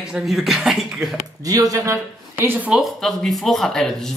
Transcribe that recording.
Naar wie we kijken. Gio zegt nou in zijn vlog dat ik die vlog ga editen. Dus